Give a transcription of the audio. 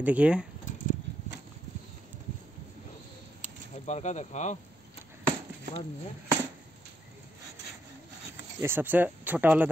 देखिए बड़का दिखाओ बाद में। ये सबसे छोटा वाला।